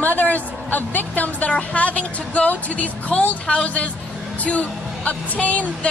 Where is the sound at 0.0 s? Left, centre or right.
Left.